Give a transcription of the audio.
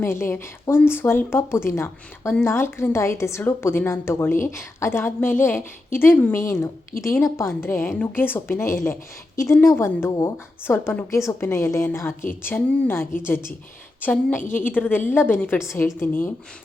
ಆಮೇಲೆ ಒಂದು ಸ್ವಲ್ಪ ಪುದೀನ, ಒಂದು 4ರಿಂದ 5 ಎಸಳು ಪುದೀನ ತಗೊಳ್ಳಿ. ಅದಾದಮೇಲೆ ಇದೇ ಮೇನು, ಇದೇನಪ್ಪ ಅಂದರೆ ನುಗ್ಗೆ ಸೊಪ್ಪಿನ ಎಲೆ. ಇದನ್ನು ಒಂದು ಸ್ವಲ್ಪ ನುಗ್ಗೆ ಸೊಪ್ಪಿನ ಎಲೆಯನ್ನು ಹಾಕಿ ಚೆನ್ನಾಗಿ ಜಜ್ಜಿ ಚೆನ್ನಾಗಿ, ಇದರದ್ದೆಲ್ಲ ಬೆನಿಫಿಟ್ಸ್ ಹೇಳ್ತೀನಿ.